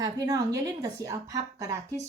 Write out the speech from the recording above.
ค่ะพี่น้องยายลินก็สิเอาพับกระดาษทิช